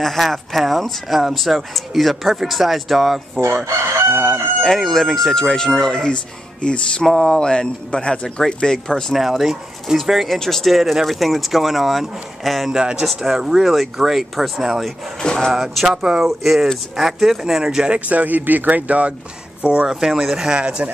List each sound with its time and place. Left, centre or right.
0.0 s speech: centre
4.2 s speech: centre
6.6 s music: centre
7.1 s speech: centre
7.3 s speech: centre
9.1 s speech: centre
12.7 s speech: centre
13.0 s speech: centre
15.2 s speech: centre
15.5 s speech: centre
17.9 s speech: right; by 20.5 s centre
20.5 s speech: centre